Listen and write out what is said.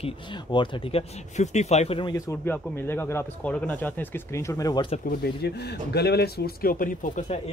की वर्थ है, ठीक है। 5500 में ये सूट भी आपको मिल जाएगा। अगर आप इसको ऑर्डर करना चाहते हैं, इसकी स्क्रीनशॉट मेरे व्हाट्सएप के ऊपर भेज दीजिए। गले वाले सूट्स के ऊपर ही फोकस है।